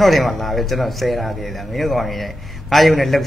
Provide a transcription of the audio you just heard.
တော်ထဲမှာလာပဲကျွန်တော်ဆဲထားသေးတယ်မင်းတို့ကောင်တွေငါရုပ်နဲ့လှုပ်။